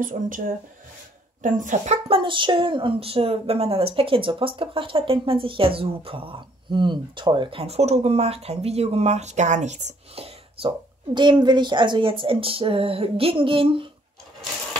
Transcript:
Und dann verpackt man es schön und wenn man dann das Päckchen zur Post gebracht hat, denkt man sich, ja super, toll, kein Foto gemacht, kein Video gemacht, gar nichts. So, dem will ich also jetzt entgegengehen.